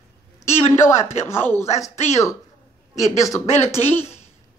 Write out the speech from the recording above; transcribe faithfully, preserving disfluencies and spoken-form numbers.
Even though I pimp hoes, I still get disability.